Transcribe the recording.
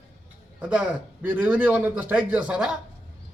అంతా మీ రెవెన్యూ వాళ్ళంతా స్ట్రైక్ చేస్తారా?